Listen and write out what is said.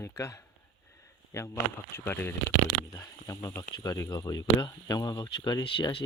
그러니까 양반 박주가리가 이렇게 보입니다. 양반 박주가리가 보이고요. 양반 박주가리 씨앗이